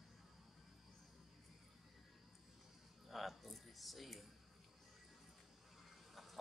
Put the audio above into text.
អាទូចវាស៊ី។